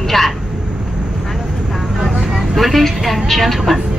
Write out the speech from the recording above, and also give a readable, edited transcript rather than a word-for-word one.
站。 Ladies and gentlemen.